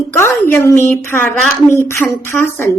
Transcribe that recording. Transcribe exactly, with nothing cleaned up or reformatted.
ก็ยังมีภาระมีพันธสัญ